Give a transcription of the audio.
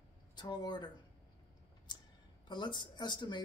Tall order. But let's estimate